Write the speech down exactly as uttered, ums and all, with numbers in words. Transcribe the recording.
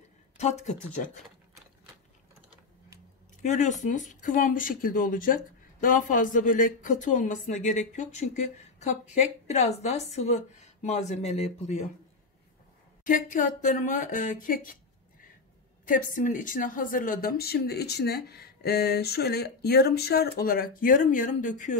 Tat katacak. Görüyorsunuz kıvam bu şekilde olacak. Daha fazla böyle katı olmasına gerek yok. Çünkü cupcake biraz daha sıvı malzemeyle yapılıyor. Kek kağıtlarımı e, kek tepsimin içine hazırladım. Şimdi içine e, şöyle yarımşar olarak yarım yarım döküyorum.